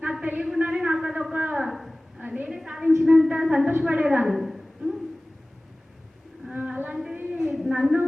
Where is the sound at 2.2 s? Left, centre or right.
Right.